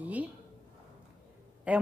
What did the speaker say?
É